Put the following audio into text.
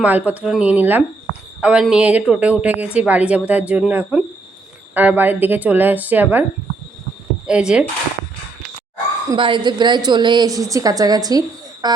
মালপত্র নিয়ে নিলাম। আবার নিয়ে যে টোটোয় উঠে গেছি, বাড়ি যাবো তার জন্য এখন। আর বাড়ির দিকে চলে আসছি আবার। এই যে বাড়িতে প্রায় চলে এসেছি কাছাকাছি।